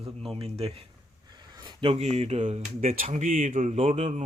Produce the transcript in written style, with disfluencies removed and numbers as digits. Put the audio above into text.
놈인데 여기를 내 장비를.